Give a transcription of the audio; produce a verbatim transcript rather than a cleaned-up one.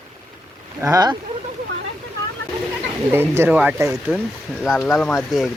हा, डेंजर वाट आहे इथून, लाल लाल माती आहे.